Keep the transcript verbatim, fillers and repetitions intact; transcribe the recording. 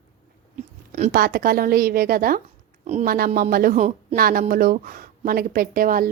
పాతకాలంలో ఇవే కదా మన అమ్మమ్మలు నానమ్మలు మనకి పెట్టేవాళ్ళు.